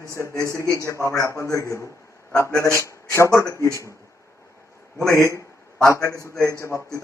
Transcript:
नैसर्गिक इच्छेप्रमाणे आपण जर गेलो तर आपल्याला 100% यश मिळतं. म्हणून हे पालकांनी सुद्धा याच्या बाबतीत.